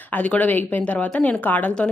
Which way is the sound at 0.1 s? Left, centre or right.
Left.